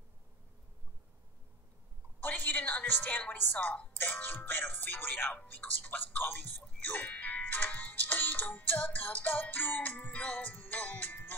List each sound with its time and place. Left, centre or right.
2.2 s music: left
4.0 s speech: left
10.8 s music: left